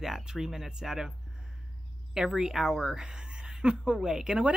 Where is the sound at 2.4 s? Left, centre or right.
Centre.